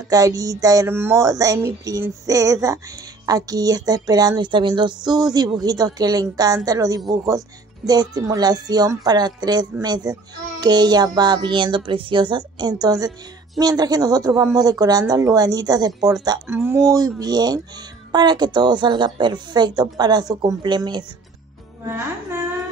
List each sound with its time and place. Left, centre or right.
0.1 s speech: centre
21.8 s music: centre